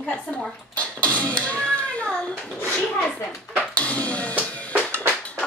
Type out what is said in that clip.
Cut some more. She has them.